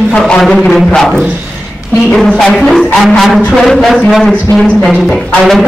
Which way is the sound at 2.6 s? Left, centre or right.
Centre.